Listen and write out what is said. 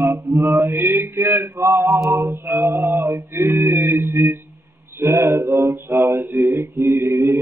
Πνοή και πάσα κτίσις σε δοξάζει.